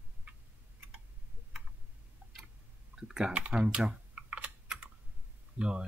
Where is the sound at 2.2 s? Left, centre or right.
Right.